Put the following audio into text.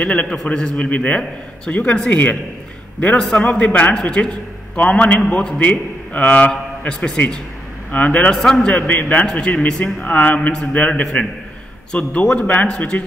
Electrophoresis will be there. So you can see here, there are some of the bands which is common in both the species. There are some bands which is missing, means they are different. So those bands which is